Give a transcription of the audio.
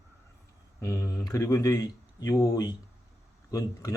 그리고 이제 이건 그냥.